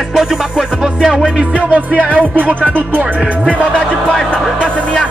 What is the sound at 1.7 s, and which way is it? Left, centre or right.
Music, right.